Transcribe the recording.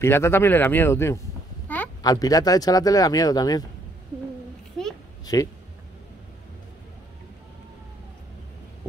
Pirata también le da miedo, tío. ¿Eh? Al pirata de Chalate le da miedo también. Sí. Sí.